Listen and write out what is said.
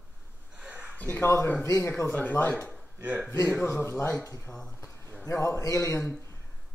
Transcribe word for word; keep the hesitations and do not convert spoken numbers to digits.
He calls them vehicles of light. Yeah. Vehicles of light, he called them. Yeah. They're all alien.